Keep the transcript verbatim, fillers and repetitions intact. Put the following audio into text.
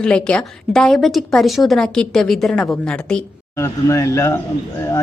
ലേക്ക് diabetic പരിശോധനാ kit വിതരണവും നടത്തി. നടത്തുന്ന എല്ലാ.